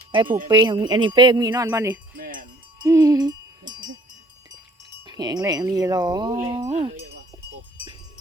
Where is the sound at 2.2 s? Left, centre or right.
Right.